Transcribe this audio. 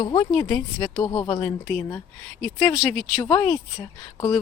Сьогодні День Святого Валентина, і це вже відчувається, коли